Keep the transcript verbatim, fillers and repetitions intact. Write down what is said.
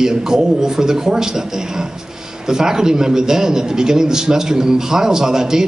A goal for the course that they have. The faculty member then, at the beginning of the semester, compiles all that data.